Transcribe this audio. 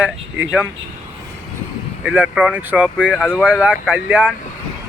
ഇഹം electronic shop, അതുപോലെ ഇതാ കല്യാൺ.